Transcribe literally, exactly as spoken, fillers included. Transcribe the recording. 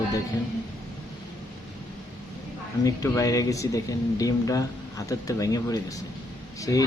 দেখেন, আমি একটু বাইরে গেছি, দেখেন ডিমটা হাতের থেকে ভেঙে পড়ে গেছে। সেই।